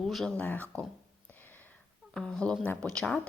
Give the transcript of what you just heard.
Дуже легко. Головне почати.